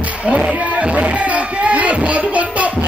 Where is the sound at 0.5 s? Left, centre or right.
Right.